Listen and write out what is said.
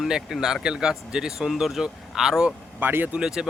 সামনে একটি নারকেল গাছ, যেটি সৌন্দর্য আরও বাড়িয়ে তুলেছে।